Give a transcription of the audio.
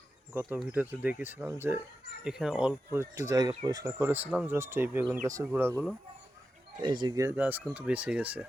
গত ভিডিওতে দেখেছিলাম যে এখানে অল্প একটু জায়গা পরিষ্কার করেছিলাম, জাস্ট এই বেগুন গাছের গোড়াগুলো। এই যে গাছ কিন্তু বেঁচে গেছে।